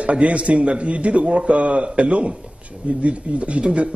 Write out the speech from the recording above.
Against him that he did the work alone. He took the